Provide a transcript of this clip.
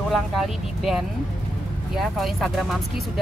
Berulang kali di ban ya. Kalau Instagram Mamski sudah.